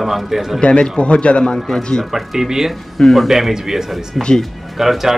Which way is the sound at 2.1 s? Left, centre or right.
Centre.